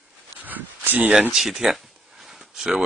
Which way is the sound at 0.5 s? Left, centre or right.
Right.